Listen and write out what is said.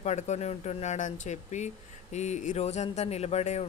పడుకొని ఉంటున్నాడు అని చెప్పి ఈ రోజంతా నిలబడే.